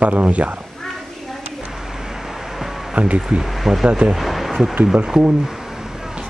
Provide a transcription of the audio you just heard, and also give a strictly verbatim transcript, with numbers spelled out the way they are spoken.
Parlano chiaro. Anche qui, guardate sotto i balconi.